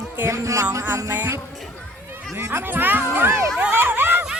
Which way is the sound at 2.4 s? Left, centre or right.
Right.